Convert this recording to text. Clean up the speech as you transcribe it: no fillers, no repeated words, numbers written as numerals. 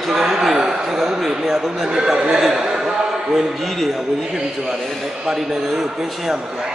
အခြေခံဥပဒေ232တပ်ခွဲကြီးပါတော့ဝန်ကြီးတွေကဝန်ကြီးဖြစ်ပြီဆိုတာနဲ့ပါတီနိုင်ငံရေးကိုကင်းရှင်းရမှာဆိုတာ။